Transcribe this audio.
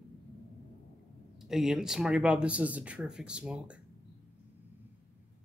Again, Smarty Bob, this is a terrific smoke.